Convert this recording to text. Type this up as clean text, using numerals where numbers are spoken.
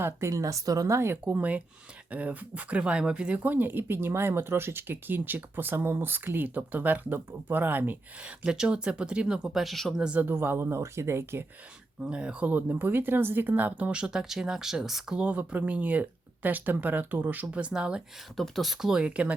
Тильна сторона, яку ми вкриваємо підвіконня і піднімаємо трошечки кінчик по самому склі, тобто верх по рамі. Для чого це потрібно? По-перше, щоб не задувало на орхідейки холодним повітрям з вікна, тому що так чи інакше скло випромінює теж температуру, щоб ви знали. Тобто скло, яке